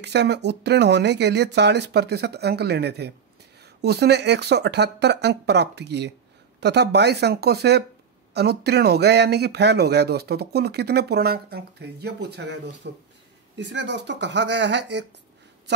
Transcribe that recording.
परीक्षा में उत्तीर्ण होने के लिए 40% अंक लेने थे। उसने 178 अंक प्राप्त किए तथा 22 अंकों से अनुत्तीर्ण हो गया, यानी कि फेल हो गया दोस्तों। तो कुल कितने पूर्णांक अंक थे यह पूछा गया दोस्तों। इसने दोस्तों कहा गया है एक